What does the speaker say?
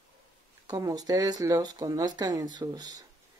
Como ustedes los conozcan en sus